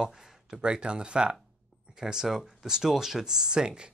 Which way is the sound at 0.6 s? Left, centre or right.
Right.